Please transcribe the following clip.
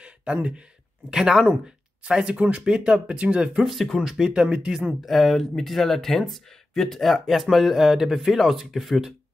Dann, keine Ahnung, 2 Sekunden später, beziehungsweise 5 Sekunden später mit dieser Latenz wird erstmal der Befehl ausgeführt.